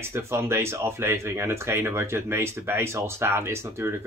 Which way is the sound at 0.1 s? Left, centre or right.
Right.